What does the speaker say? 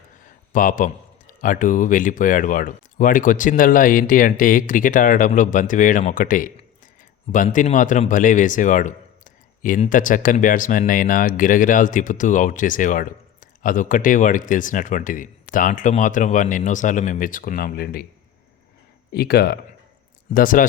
పాపం అటు వెళ్ళిపోయాడు వాడు. వాడికి వచ్చిందల్లా ఏంటి అంటే క్రికెట్ ఆడడంలో బంతి వేయడం ఒక్కటే. బంతిని మాత్రం భలే వేసేవాడు. ఎంత చక్కని బ్యాట్స్మెన్ అయినా గిరగిరాలు తిప్పుతూ అవుట్ చేసేవాడు. అదొక్కటే వాడికి తెలిసినటువంటిది. దాంట్లో మాత్రం వాడిని ఎన్నోసార్లు మేము మెచ్చుకున్నాంలేండి. ఇక దసరా.